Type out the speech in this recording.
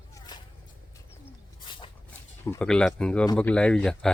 બગલા જો બગલા આવી ગયા.